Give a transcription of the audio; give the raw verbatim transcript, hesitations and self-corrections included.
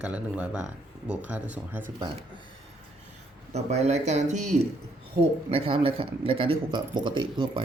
การละ หนึ่งร้อย บาท บวกค่าจัดส่ง ห้าสิบ บาท ต่อไปรายการที่ หก นะครับรายการรายการที่ หกก็ปกติทั่วไป